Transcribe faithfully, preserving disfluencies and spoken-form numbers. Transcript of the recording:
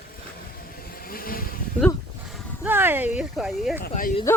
જો જો, આ આવ્યું, હેઠું આવ્યું, હેઠું આવ્યું, જો.